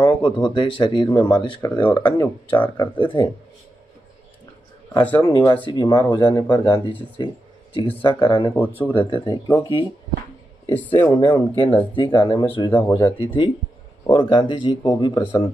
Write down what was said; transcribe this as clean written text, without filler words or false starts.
को धोते, शरीर में मालिश करते और अन्य उपचार करते थे। आश्रम निवासी बीमार हो जाने पर गांधी जी से चिकित्सा कराने को उत्सुक रहते थे, क्योंकि इससे उन्हें उनके नज़दीक आने में सुविधा हो जाती थी और गांधी जी को भी प्रसन्न।